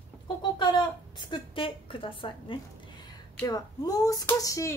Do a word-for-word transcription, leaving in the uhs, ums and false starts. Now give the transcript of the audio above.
ここから作ってくださいね。ではもう少し。